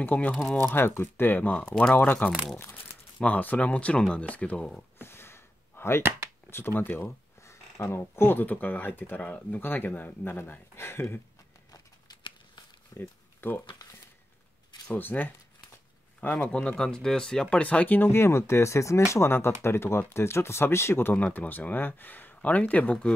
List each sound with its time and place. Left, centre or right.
0.0 s speech: left
5.0 s a sound: left
6.5 s speech: left
7.4 s speech: left
12.2 s crumpling: left
12.9 s a sound: left
14.9 s speech: left
16.3 s speech: centre